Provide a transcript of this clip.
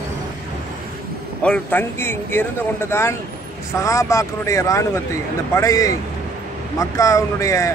அவர்கள் தங்கி இங்கே இருந்து கொண்டுதான் சஹாபாக்களுடைய இராணுவத்தை, அந்த படையை மக்காவுடைய